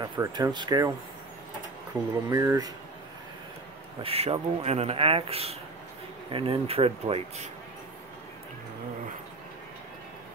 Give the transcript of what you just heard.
For a 10th scale, cool little mirrors, a shovel and an axe, and then tread plates.